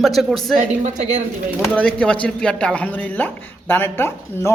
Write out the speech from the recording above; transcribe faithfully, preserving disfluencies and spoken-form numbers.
বাচ্চা করছে? হ্যাঁ, ডিম বাচ্চা গ্যারান্টি ভাই। বন্ধুরা দেখতে পাচ্ছেন পেয়ারটা আলহামদুলিল্লাহ, ডানেরটা।